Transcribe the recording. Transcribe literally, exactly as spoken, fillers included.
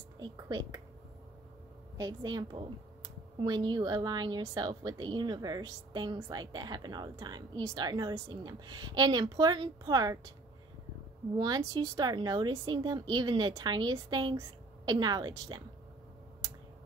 A quick example. When you align yourself with the universe, things like that happen all the time. You start noticing them. An important part, once you start noticing them, even the tiniest things, acknowledge them.